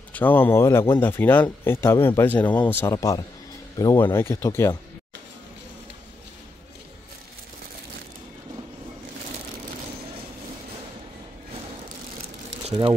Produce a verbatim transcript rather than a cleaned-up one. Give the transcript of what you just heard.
Ya vamos a ver la cuenta final. Esta vez me parece que nos vamos a zarpar. Pero bueno, hay que estoquear. Será